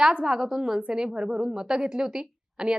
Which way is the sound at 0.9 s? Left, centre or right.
Centre.